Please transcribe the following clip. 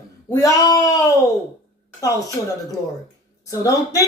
We all fall short of the glory. So don't think.